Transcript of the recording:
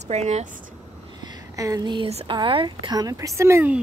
Spray nest. And these are common persimmons.